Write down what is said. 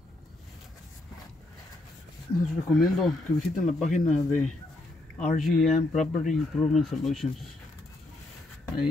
Les recomiendo que visiten la página de RGM Property Improvement Solutions. Ahí.